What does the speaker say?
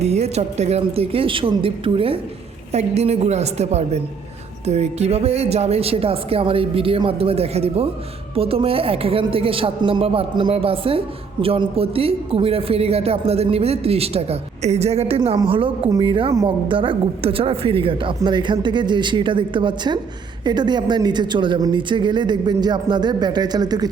দিয়ে চট্টগ্রাম থেকে সন্দ্বীপ ট্যুরে একদিনে ঘুরে আসতে পারবেন। তো কীভাবে যাবেন সেটা আজকে আমার এই ভিডিওর মাধ্যমে দেখা দিব। প্রথমে এখান থেকে 7 নম্বর বা 8 নম্বর বাসে জনপ্রতি কুমিরা ফেরিঘাটে আপনাদের নেবে যে 30 টাকা। এই জায়গাটির নাম হলো কুমিরা মগদারা গুপ্তছড়া ফেরিঘাট। আপনার এখান থেকে যে সিঁড়িটা দেখতে পাচ্ছেন এটা দিয়ে আপনার নিচে চলে যাবেন। নিচে গেলে দেখবেন যে আপনাদের ব্যাটারি চালিত।